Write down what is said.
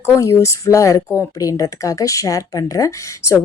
யூஸ்ஃபுல்லாக இருக்கும் அப்படின்றதுக்காக ஷேர் பண்ணுறேன். ஸோ.